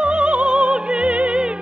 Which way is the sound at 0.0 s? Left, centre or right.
Right.